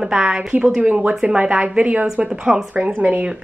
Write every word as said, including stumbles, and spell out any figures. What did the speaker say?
The bag, people doing what's in my bag videos with the Palm Springs Mini.